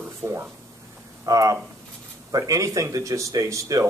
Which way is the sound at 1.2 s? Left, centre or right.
Right.